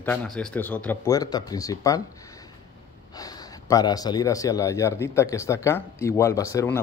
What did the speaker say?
Ventanas. Esta es otra puerta principal para salir hacia la yardita que está acá. Igual va a ser una